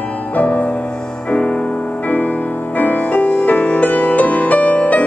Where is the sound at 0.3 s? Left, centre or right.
Left.